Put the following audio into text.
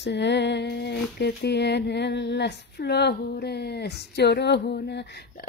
Sé que tienen las flores, llorona.